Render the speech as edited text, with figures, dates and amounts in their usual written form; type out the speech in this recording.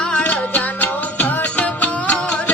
કાળજાનો કટકો.